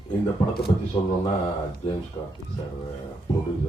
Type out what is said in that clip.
இந்த படத்தை பற்றி சொல்லணும்னா James Karthik sir producer.